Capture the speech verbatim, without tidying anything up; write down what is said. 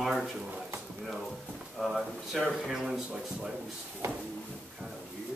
Marginalize them, you know. Uh, Sarah Palin's like slightly slutty and kind of weird.